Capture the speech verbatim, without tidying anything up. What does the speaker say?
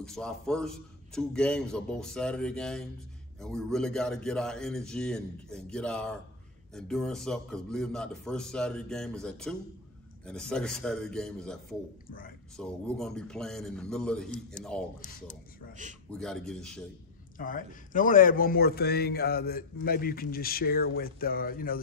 So our first two games are both Saturday games, and we really got to get our energy and, and get our endurance up, because believe it or not, the first Saturday game is at two, and the second Saturday game is at four. Right. So we're gonna be playing in the middle of the heat in August. So That's right. We got to get in shape. All right. And I want to add one more thing uh, that maybe you can just share with, uh, you know, the